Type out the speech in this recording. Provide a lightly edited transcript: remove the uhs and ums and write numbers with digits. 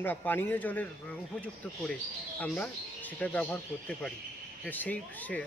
আমরা পানীয় জলের উপযুক্ত করে আমরা সেটা ব্যবহার করতে পারি। সেই।